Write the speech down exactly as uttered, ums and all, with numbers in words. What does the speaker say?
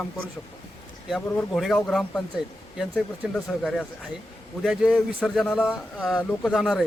काम करू शकतो. याबरोबर घोडेगाव ग्रामपंचायत यांचंही प्रचंड सहकार्य आहे. उद्या जे विसर्जनाला लोक जाणार आहेत.